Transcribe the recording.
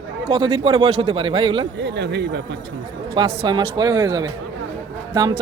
কতদিন পরে বয়স হতে পারে ভাই এগুলো? 5-6 মাস পরে হয়ে যাবে। দাম।